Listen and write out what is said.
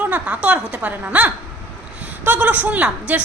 না, তা তো আর হতে পারে না, না? তো এগুলো শুনলাম যে।